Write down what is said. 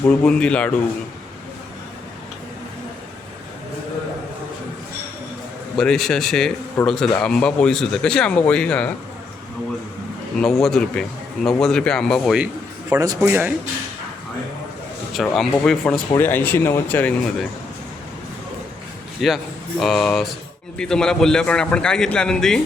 बुळबुंदी लाडू, बरेचसे असे प्रोडक्ट्स आहेत. आंबा पोळीसुद्धा. कशी आंबा पोळी का? 90 रुपये. 90 रुपये आंबा पोळी. फणस पोळी आहे. अच्छा, आंबा पोळी, फणस पोळी 80-90च्या रेंजमध्ये. या ती तुम्हाला बोलल्याप्रमाणे आपण काय घेतलं आनंदी?